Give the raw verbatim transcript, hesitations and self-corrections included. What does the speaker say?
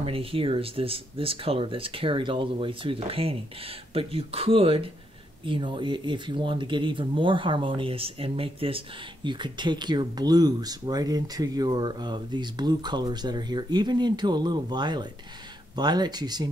Here is this, this color that's carried all the way through the painting. But you could, you know, if you wanted to get even more harmonious and make this, you could take your blues right into your, uh, these blue colors that are here, even into a little violet. Violets, you see.